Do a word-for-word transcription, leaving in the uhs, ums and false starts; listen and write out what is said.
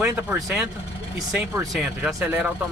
cinquenta por cento e cem por cento, já acelera automaticamente.